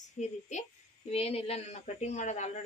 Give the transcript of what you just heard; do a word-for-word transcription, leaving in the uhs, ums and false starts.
ಈ ರೀತಿ ಇವೇನಿಲ್ಲ, ನಾನು ಕಟಿಂಗ್ ಮಾಡೋದು ಆಲ್ರೆಡಿ.